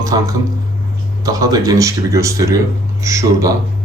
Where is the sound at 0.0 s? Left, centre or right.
Centre.